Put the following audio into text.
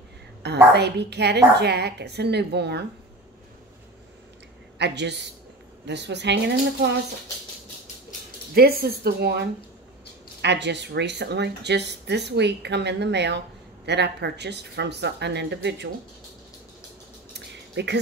Baby Cat and Jack. It's a newborn. This was hanging in the closet. This is the one I just recently, just this week, come in the mail that I purchased from an individual. Because